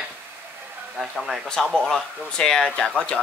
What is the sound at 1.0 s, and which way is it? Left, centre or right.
Speech, centre.